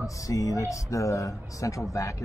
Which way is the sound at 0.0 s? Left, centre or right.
Left.